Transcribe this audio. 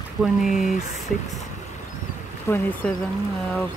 26, 27 of